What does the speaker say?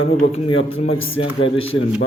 Bakımı yaptırmak isteyen kardeşlerim.